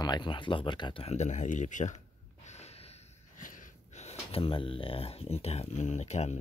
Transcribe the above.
عليكم ورحمة الله وبركاته. عندنا هذه الإبشة تم الانتهاء من كامل.